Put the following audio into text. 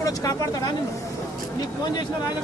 వచ్చి కాపాడతాడా నిన్ను? నీకు ఫోన్ చేసిన రాజ.